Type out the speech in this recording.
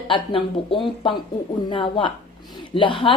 At ng buong pang-uunawa. Lahat.